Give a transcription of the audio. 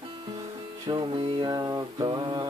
Show me your garden.